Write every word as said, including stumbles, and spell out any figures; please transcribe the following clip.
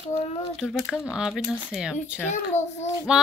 Dur bakalım abi nasıl yapacak. Üçgen bozuldu.